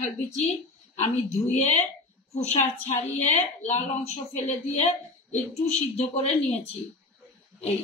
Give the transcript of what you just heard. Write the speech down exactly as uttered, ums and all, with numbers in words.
বিচি আমি ধুয়ে খোসা ছাড়িয়ে লাল অংশ ফেলে দিয়ে একটু সিদ্ধ করে নিয়েছি। এই।